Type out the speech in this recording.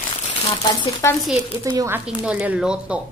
Mga pansit-pansit. Ito yung aking niluluto.